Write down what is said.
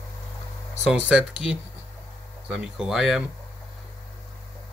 Są setki za Mikołajem.